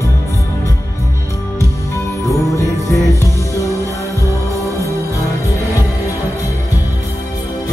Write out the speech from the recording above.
Yo necesito una compañera.